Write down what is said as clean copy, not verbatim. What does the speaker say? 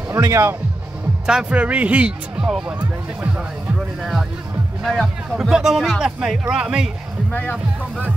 I'm running out. Time for a reheat. Probably. You're running out. You may have to We've got no more meat left, mate. All right, meat. You may have to convert.